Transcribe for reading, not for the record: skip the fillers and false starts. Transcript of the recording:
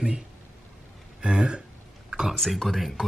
Me? Eh? Can't say God ain't God.